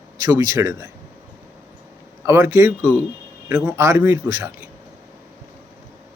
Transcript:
ছবি ছেড়ে দেয়। আবার কেউ কেউ এরকম আর্মির পোশাকে।